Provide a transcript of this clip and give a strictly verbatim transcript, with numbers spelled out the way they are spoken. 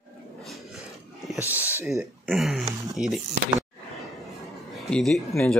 Yes, ఇది ఇది ఇది నేను.